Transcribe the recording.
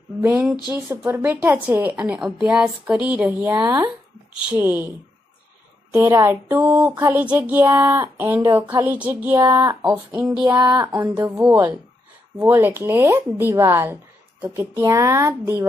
Benches ઉપર બેઠા છે અને અભ્યાસ કરી રહ્યા છે. There are two ખાલી જગ્યા and ખાલી જગ્યા of India on the wall. Wall એટલે દિવાલ. તો કે ત્યાં દિવાલ.